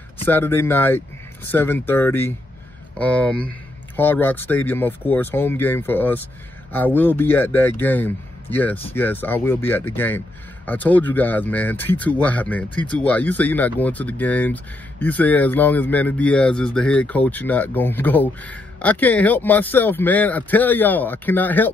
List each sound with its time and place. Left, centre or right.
0.2 s speech: centre